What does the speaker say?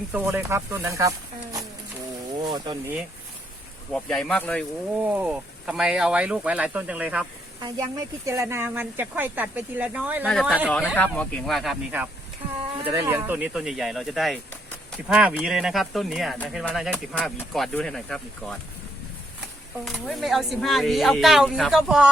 โตเลยครับต้นนั้นครับ เออ โอ้ต้นนี้ อวบใหญ่มากเลยโอ้ทำไมเอาไว้ลูกไว้หลายต้นจังเลยครับ อ่ะยังไม่พิจารณามันจะค่อยตัดไปทีละน้อยละน้อย น่าจะตัดออกนะครับหมอเก่งว่าครับนี่ครับ ค่ะ มันจะได้เลี้ยงต้นนี้ต้นใหญ่ๆ เราจะได้15หวีเลยนะครับ ต้นนี้อ่ะนะคิดว่าน่าจะ15หวีกอดดูให้หน่อยครับนี่กอด โอ้ยไม่เอา15หวีเอา9หวีก็พอ